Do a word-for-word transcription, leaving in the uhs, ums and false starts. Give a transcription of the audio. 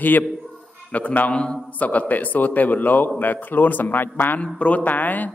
ភាពនៅក្នុងសុគតិសួគ៌ទេវលោកដែលខ្លួនសម្រេចបានព្រោះតែ។